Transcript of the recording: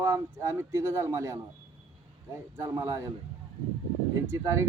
आम्ही तिघं जन्माला आलो, काय जन्माला आलेलो आहे. यांची तारीख.